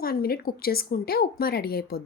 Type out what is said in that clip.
1 minute cook చేసుకుంటే upma ready అయిపోద్ది.